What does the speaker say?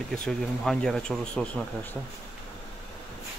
Söylüyorum, hangi araç olursa olsun arkadaşlar.